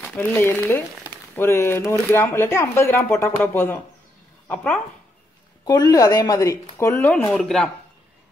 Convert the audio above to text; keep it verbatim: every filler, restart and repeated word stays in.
வெள்ளை எள்ளு ஒரு நூறு கிராம் இல்லாட்டி ஐம்பது கிராம் போட்டால் கூட போதும். அப்புறம் கொள்ளு அதே மாதிரி கொள்ளும் நூறு கிராம்.